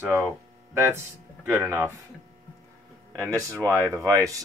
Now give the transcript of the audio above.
So that's good enough. And this is why the vise